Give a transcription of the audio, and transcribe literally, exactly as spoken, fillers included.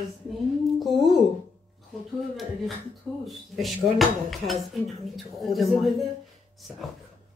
کو؟ خب تو ریختی توش. اشکال نداره، تزیین همین تو خود ما. بده. صبر.